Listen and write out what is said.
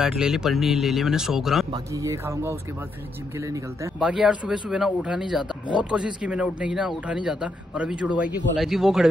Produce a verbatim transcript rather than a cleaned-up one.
ले ली, पनीर ले ली मैंने सौ ग्राम। बाकी ये खाऊंगा, उसके बाद फिर जिम के लिए निकलते हैं। बाकी यार सुबह सुबह ना उठा नहीं जाता, बहुत कोशिश की मैंने उठने की, ना उठा नहीं जाता। और अभी जुड़ो भाई की कॉल आई थी, वो खड़े।